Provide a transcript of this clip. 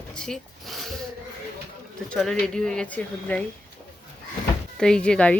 তো চলো রেডি হয়ে গেছি, এখন যাই। তো এই যে গাড়ি।